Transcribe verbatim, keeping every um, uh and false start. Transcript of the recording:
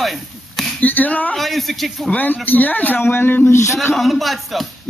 You, you know? I used to kick football. When, yes, and when it used to come. Bad stuff.